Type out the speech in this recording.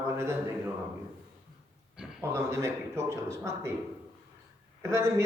Neden zengin olamıyor? O zaman demek ki çok çalışmak değil. Efendim.